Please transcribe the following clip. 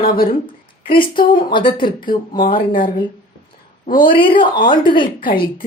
கணவரும் கிறிஸ்தவ மதத்திற்கு மாறினார்கள். ஓரிரு ஆண்டுகள் கழித்து.